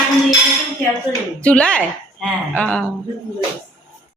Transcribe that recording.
চুলায়? হ্যাঁ।